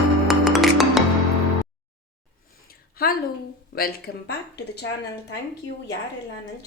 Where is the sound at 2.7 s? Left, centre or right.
Left.